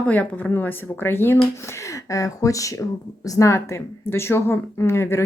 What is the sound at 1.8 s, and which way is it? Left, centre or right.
Speech, left.